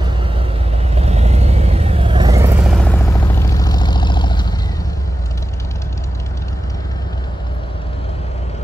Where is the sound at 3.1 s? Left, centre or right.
Centre.